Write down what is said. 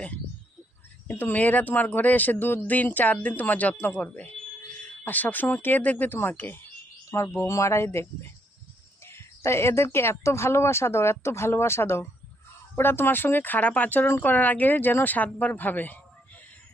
কিন্তু মেয়েরা তোমার ঘরে এসে 2 দিন 4 দিন তোমার যত্ন করবে। আর সবসময় কে দেখবে তোমাকে? তোমার বৌমারাই দেখবে। তাই এদেরকে এত ভালোবাসা দাও, এত ভালোবাসা দাও, ওরা তোমার সঙ্গে খারাপ আচরণ করার আগে যেন সাতবার ভাবে।